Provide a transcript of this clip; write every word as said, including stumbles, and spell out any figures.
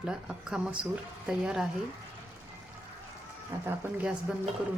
आपला अख्खा मसूर तयार आहे. आता आपण गॅस बंद करून.